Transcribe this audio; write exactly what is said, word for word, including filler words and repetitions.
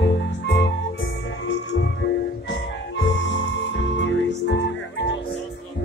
Here, wait till the song's over.